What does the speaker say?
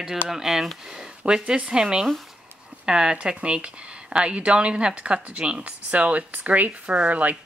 Do them, and with this hemming technique, you don't even have to cut the jeans. So it's great for like